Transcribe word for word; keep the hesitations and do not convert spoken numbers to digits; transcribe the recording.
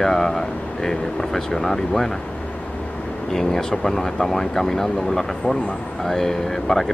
Eh, profesional y buena. Y en eso pues nos estamos encaminando con la reforma eh, para que